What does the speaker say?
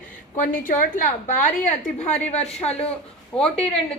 కొన్ని చోట్ల భారీ, అతి భారీ వర్షాలు, 1-2.